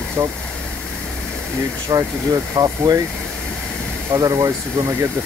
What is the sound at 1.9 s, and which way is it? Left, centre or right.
Speech, right.